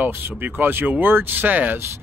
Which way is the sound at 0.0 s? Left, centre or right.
Right.